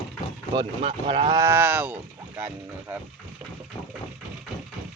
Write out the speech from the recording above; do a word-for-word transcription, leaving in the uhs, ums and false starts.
ต้นมะพร้าวกันนะครับ